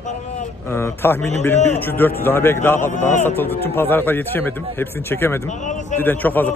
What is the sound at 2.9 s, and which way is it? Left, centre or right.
Speech, left.